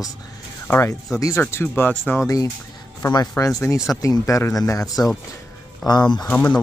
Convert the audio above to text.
All right, so these are $2. Now, for my friends, they need something better than that. So I'm in the